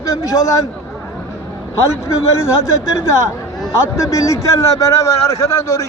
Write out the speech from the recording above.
Etmemiş olan Halid bin Velid Hazretleri de atlı birliklerle beraber arkadan doğru.